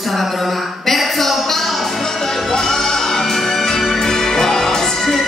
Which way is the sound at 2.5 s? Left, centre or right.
Centre.